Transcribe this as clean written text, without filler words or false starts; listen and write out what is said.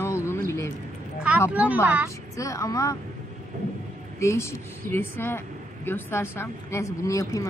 Olduğunu bilebilirim. Kaplumbağa çıktı ama değişik resme göstersem. Neyse, bunu yapayım.